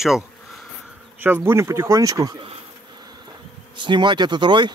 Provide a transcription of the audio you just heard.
Пчел. Сейчас будем потихонечку снимать этот рой.